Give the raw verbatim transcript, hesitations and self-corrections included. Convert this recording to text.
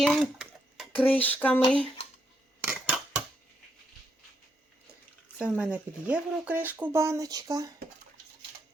Кришками. Це в мене під євро кришку баночка.